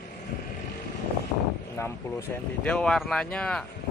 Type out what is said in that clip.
60 cm. Dia warnanya